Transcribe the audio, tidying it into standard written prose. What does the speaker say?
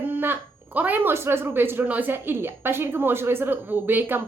കുറേ മോയ്സ്ചറൈസർ ഉപയോഗിച്ചിട്ടുണ്ടോ വെച്ചാൽ ഇല്ല. പക്ഷേ എനിക്ക് മോയ്സ്ചറൈസർ ഉപയോഗിക്കാൻ